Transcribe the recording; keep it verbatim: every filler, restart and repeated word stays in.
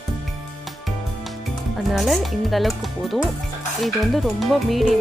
அதனால் இந்த அளவுக்கு போதும். இது வந்து ரொம்ப மீடியம்.